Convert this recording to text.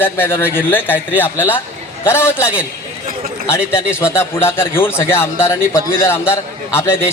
मैदानावर गेलेलो आहे, काहीतरी आपल्याला करावंच लागेल. आणि त्यांनी स्वतः पुढाकार घेऊन सगळ्या आमदारांनी, पदवीधर आमदार आपल्या देश.